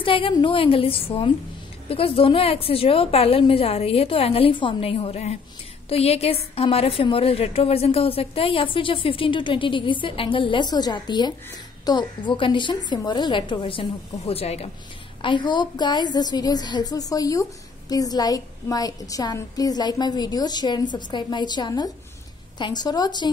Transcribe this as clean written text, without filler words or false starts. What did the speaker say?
Diagram no angle is formed because दोनों axis जो है वो पैरेलल में जा रही है, तो एंगल ही फॉर्म नहीं हो रहे हैं। तो ये केस हमारा फेमोरल रेट्रोवर्जन का हो सकता है, या फिर जब 15 to 20 degree से एंगल लेस हो जाती है तो वो कंडीशन फेमोरल रेट्रोवर्जन हो जाएगा। I hope guys this video is helpful for you. Please like my channel, please like my video, share and subscribe my channel. Thanks for watching.